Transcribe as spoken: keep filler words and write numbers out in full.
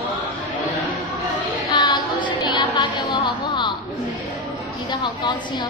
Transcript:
啊，录视频啊，发给我好不好？你的好高清啊。